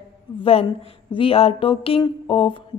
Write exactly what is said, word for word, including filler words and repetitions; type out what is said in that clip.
When we are talking of